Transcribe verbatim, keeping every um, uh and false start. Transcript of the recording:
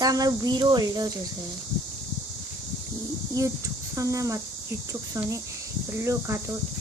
다음에 위로 올려주세요. 이, 이쪽 선에 맞, 이쪽 선이 여기로 가도.